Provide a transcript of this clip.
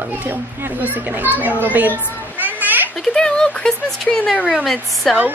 Love you too. I gotta go say goodnight to my little babes. Look at their little Christmas tree in their room. It's so